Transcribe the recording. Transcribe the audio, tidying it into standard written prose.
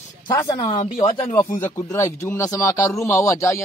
Sasa nawaambia wacha niwafunze kudrive juu mnasema Karuruma huwa jai.